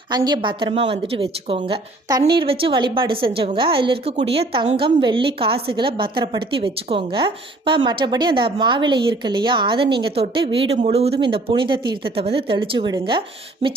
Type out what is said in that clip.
அங்கேயே பத்திரமா வந்துட்டு வச்சுக்கோங்க. தண்ணீர் வச்சு வழிபாடு செஞ்சவங்க அதில் இருக்கக்கூடிய தங்கம் வெள்ளி காசுகளை பத்திரப்படுத்தி வச்சுக்கோங்க. இப்போ மற்றபடி அந்த மாவிலை இருக்கு இல்லையா, அதை நீங்கள் தொட்டு வீடு முழுவதும் இந்த புனித தீர்த்தத்தை வந்து தெளித்து விடுங்க.